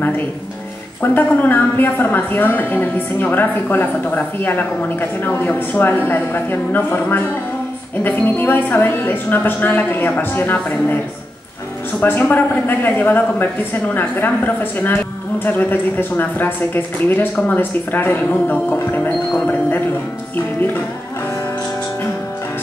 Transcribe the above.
Madrid. Cuenta con una amplia formación en el diseño gráfico, la fotografía, la comunicación audiovisual, la educación no formal. En definitiva, Isabel es una persona a la que le apasiona aprender. Su pasión por aprender le ha llevado a convertirse en una gran profesional. Tú muchas veces dices una frase, que escribir es como descifrar el mundo, comprenderlo y vivirlo.